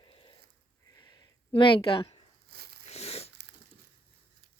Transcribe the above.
Mega.